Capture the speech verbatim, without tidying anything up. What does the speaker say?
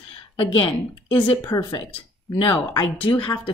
Again, is it perfect? No, I do have to